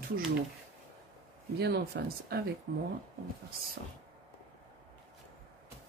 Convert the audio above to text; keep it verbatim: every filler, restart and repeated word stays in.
Toujours bien en phase avec moi. On va faire ça.